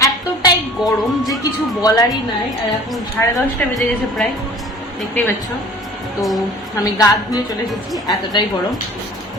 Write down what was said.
এতটাই গরম যে কিছু বলারই নাই। আর এখন 10:30 বেজে গেছে প্রায়, দেখতেই পাচ্ছ। তো আমি গা ধুয়ে চলে এসেছি, এতটাই গরম।